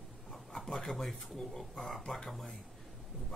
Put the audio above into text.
A placa-mãe ficou, a placa-mãe,